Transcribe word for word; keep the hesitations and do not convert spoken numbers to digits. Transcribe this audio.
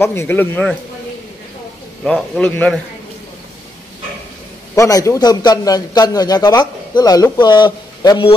Bác nhìn cái lưng nó này. Đó, cái lưng nó này. Con này chú Thơm cân cân rồi nha các bác. Tức là lúc uh, em mua.